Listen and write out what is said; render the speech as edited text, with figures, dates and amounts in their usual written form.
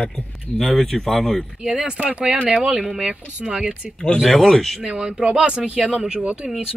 Najveći fanovi. Jedina stvar koju ja ne volim u Meku su nuggetsi. Ne voliš? Ne volim. Probala sam ih jednom u životu i nisu.